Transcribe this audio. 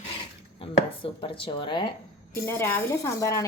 നമ്മുടെ സൂപ്പർ ചോറ്. പിന്നെ രാവിലെ സാമ്പാറാണ്.